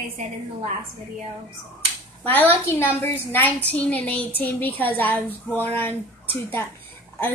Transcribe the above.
I said in the last video. So. My lucky numbers 19 and 18 because I was born on 2000.